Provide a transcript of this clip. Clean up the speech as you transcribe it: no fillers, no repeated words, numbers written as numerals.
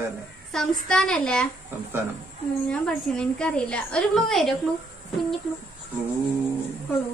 സംസ്ഥാനല്ലേ? സംസ്ഥാനം. ഞാൻ പഠിച്ചിരുന്നു, എനിക്കറിയില്ല. ഒരു ക്ലൂ തരുമോ? ക്ലൂ, കുഞ്ഞു ക്ലൂ. ക്ലൂ.